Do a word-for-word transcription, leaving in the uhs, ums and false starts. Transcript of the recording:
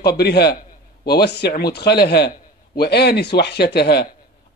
قبرها ووسع مدخلها وآنس وحشتها.